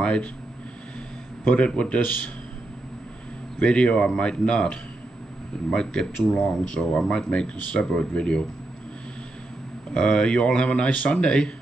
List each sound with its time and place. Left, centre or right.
1.5 s speech: left
2.0 s a man's voice: left
3.6 s speech: left
6.7 s a man's voice: left
9.9 s speech: left